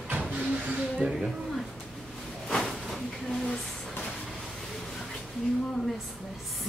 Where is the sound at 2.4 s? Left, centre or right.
Centre.